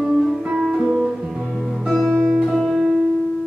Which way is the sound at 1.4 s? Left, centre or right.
Centre.